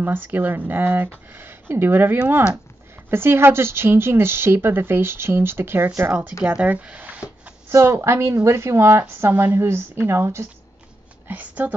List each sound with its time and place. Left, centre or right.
0.0 s speech: right
3.1 s speech: right
6.4 s speech: centre
7.7 s a woman's voice: right
11.2 s speech: right